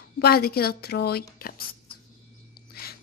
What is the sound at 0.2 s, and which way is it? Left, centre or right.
Speech, left.